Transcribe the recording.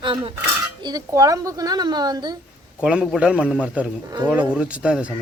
ஆமாம், இது குழம்புக்குன்னா நம்ம வந்து குழம்புக்கு போட்டாலும் மண் மாதிரி தான் இருக்கும். தோலை உரிச்சு தான் இதை சமைக்கணும்.